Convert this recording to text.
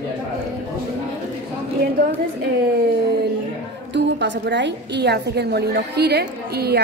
Y entonces el tubo pasa por ahí y hace que el molino gire y